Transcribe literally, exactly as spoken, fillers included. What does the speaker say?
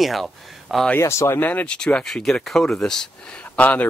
Anyhow, uh, yeah, so I managed to actually get a coat of this on there.